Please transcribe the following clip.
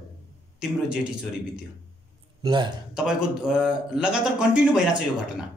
तिम्रो जेठी छोरी बित्यो। ल। तपाईँको लगातार कन्टिन्यू भइरहेको छ यो घटना।